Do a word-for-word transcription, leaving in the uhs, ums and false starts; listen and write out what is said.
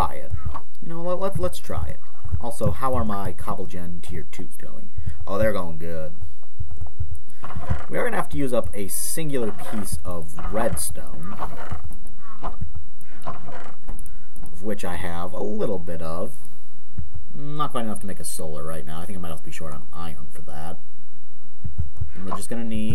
It. You know, let, let, let's try it. Also, how are my cobblegen tier twos going? Oh, they're going good. We are gonna have to use up a singular piece of redstone, of which I have a little bit of. Not quite enough to make a solar right now. I think I might have to be short on iron for that. And we're just gonna need